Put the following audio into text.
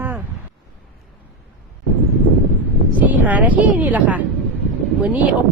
4-5 นาทีนี่แหละค่ะ มื้อนี้โอ